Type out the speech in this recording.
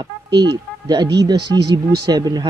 8. The Adidas Yeezy Boost 700.